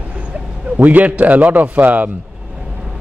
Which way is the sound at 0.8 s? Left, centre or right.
Right.